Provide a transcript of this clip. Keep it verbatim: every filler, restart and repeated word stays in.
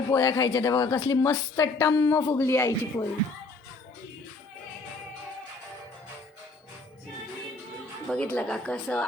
पोळ्या खायच्या त्या बघा, कसली मस्त टम्म फुगली आईची पोळी. बघितलं का कसं?